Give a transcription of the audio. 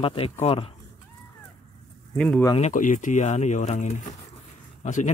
4 ekor. Ini buangnya kok ya dia anu ya orang ini. Maksudnya.